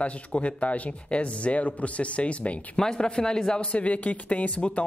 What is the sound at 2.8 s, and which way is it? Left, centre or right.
Speech, centre.